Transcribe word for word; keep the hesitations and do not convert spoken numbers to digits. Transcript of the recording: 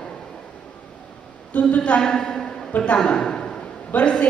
Tuntutan pertama, bersih.